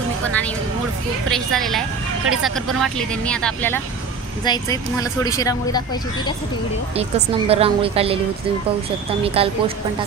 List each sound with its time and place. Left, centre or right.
1.3 s speech: centre
7.0 s a woman's voice: centre
9.2 s a woman's voice: centre